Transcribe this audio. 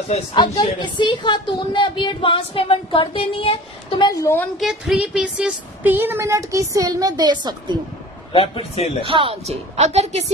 अगर किसी खातून ने अभी एडवांस पेमेंट कर देनी है तो मैं लॉन के 3 पीसेस 3 मिनट की सेल में दे सकती हूँ। रैपिड सेल है। हाँ जी, अगर किसी।